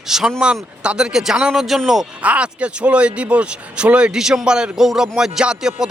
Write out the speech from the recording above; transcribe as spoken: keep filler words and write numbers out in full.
সম্মান তাদেরকে জানানোর জন্য আজকে ষোলোই দিবস, ষোলোই ডিসেম্বরের গৌরবময় জাতীয় পতাকা।